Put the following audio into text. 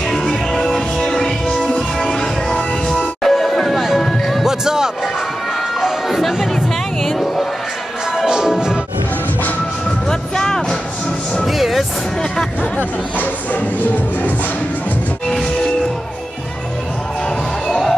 What's up? Somebody's hanging. What's up? Yes.